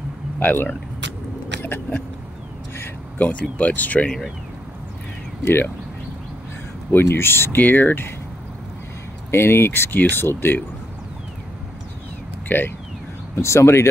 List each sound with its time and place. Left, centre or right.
0.4 s speech: left
1.6 s a sound: left
3.2 s speech: left
6.9 s speech: left
9.3 s speech: left
12.4 s speech: left
13.4 s speech: left